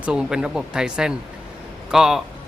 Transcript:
ซุงเป็นระบบไทเส้น ก็